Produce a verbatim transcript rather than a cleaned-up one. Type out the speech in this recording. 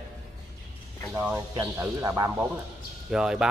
Anh đo trên tử là ba mươi bốn nè. Rồi.